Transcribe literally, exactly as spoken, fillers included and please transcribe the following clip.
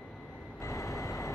(no speech)